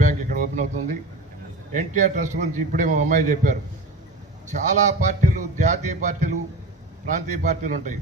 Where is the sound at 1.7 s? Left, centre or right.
Right.